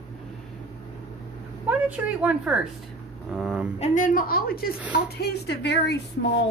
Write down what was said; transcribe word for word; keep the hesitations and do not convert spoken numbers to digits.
Why don't you eat one first? Um, And then I'll just, I'll taste a very small